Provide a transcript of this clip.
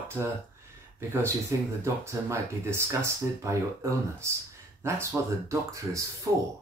Doctor because you think the doctor might be disgusted by your illness. That's what the doctor is for.